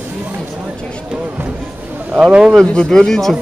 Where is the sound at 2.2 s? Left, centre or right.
Centre.